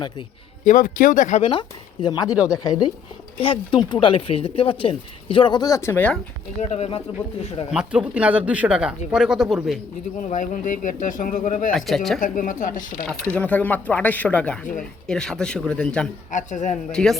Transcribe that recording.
নাকি এভাবে কেউ দেখাবে না। এই যে মাদিরাও দেখাই দেই, একদম টোটালি ফ্রেশ, দেখতে পাচ্ছেন। এই জোড়া কত যাচ্ছেন ভাইয়া? এই জোড়াটা ভাই মাত্র 3200 টাকা। মাত্র 3200 টাকা। পরে কত পড়বে? যদি কোনো ভাই বন্ধু এই পেয়ারটা সংগ্রহ করে ভাই, আজকের জন্য থাকবে মাত্র 2800 টাকা। আজকে জন্য থাকবে মাত্র 2800 টাকা। জি ভাই। এটা 2700 করে দেন যান। আচ্ছা যান ভাই। ঠিক আছে।